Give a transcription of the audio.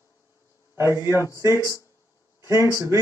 Axiom 6, things.